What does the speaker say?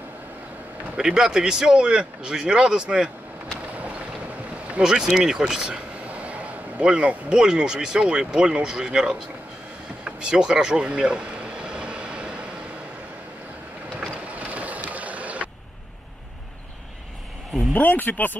Ребята веселые, жизнерадостные, но жить с ними не хочется. Больно, больно уж веселые, больно уж жизнерадостные. Все хорошо в меру. В Бронксе, по